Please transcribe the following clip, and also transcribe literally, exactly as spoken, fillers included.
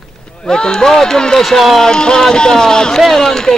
लेकिन बहुत उम्दा शॉट फहाद का छह रन के।